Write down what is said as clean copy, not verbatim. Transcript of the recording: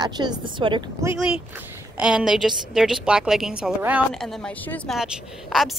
Matches the sweater completely, and they're just black leggings all around, and then my shoes match.